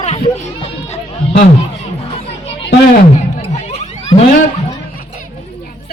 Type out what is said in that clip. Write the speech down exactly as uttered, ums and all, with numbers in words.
हा, तयार मळ्यात.